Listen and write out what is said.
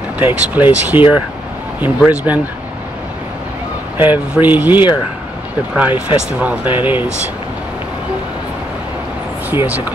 It takes place here in Brisbane every year, the Pride Festival, that is. Here's a